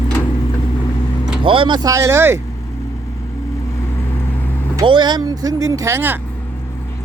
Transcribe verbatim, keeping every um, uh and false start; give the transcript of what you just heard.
ถอยมาใส่เลย โกยให้มันถึงดินแข็งอ่ะ